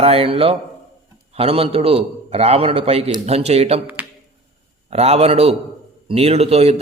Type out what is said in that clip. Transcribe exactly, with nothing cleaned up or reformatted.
రామాయణంలో హనుమంతుడు రావణుడి పైకి యుద్ధం చేయటం, రావణుడు నీలుడితో యుద్ధం.